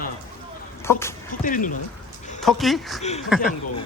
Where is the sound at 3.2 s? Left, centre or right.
Centre.